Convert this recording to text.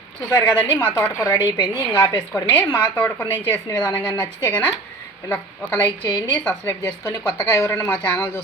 చూసారు కదండి, మా తోటకూర రెడీ అయిపోయింది. ఇంకా ఆపేసుకోవడమే. మా తోటకూర నేను చేసిన విధానంగా నచ్చితే కనుక ఒక లైక్ చేయండి, సబ్స్క్రైబ్ చేసుకొని కొత్తగా ఎవరైనా మా ఛానల్.